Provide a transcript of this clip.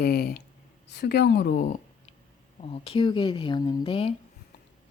수경으로 키우게 되었는데.